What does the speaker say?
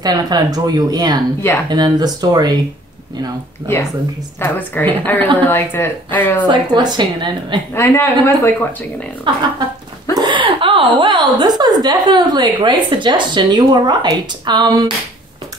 Kind of drew you in. Yeah. And then the story, you know, that was interesting. That was great. I really liked it. It's like watching an anime. I know, it was like watching an anime. Oh, well, this was definitely a great suggestion. You were right.